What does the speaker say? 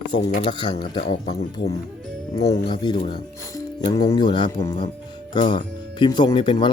ทรงวัดระฆังครับแต่ออกบางขุนพรหม งงครับพี่ดูนะครับ ยังงงอยู่นะครับผมครับ ก็พิมพ์ทรงนี่เป็นวัด